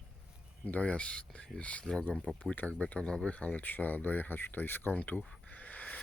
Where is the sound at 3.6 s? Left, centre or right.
Left.